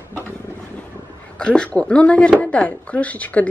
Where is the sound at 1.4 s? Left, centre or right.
Centre.